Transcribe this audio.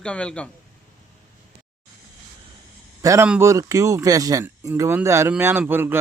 Welcome welcome. Perambur Q fashion. இங்கே வந்து அருமையான பொருட்கள்.